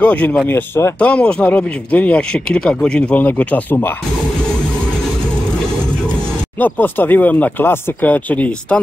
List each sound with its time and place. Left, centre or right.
0.0 s speech: left
0.5 s speech: left
0.9 s speech: centre
6.6 s speech: left